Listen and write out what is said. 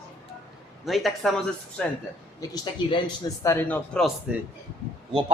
No i tak samo ze sprzętem. Jakiś taki ręczny, stary, no prosty.